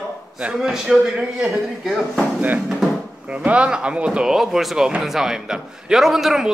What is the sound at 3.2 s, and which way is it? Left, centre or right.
Speech, right.